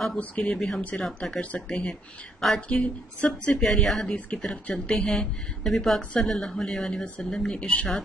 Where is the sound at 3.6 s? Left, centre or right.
Centre.